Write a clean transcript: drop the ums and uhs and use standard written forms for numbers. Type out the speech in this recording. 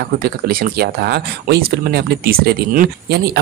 रुपए का कलेक्शन किया था। वहीं इस फिल्म ने अपने तीसरे दिन यानी।